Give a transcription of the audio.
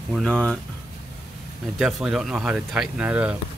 Or not. I definitely don't know how to tighten that up.